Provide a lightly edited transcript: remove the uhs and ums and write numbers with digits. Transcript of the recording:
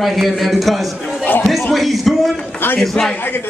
Right here, man, because this what he's doing is like.